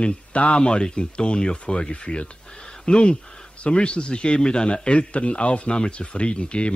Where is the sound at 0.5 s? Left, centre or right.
Left.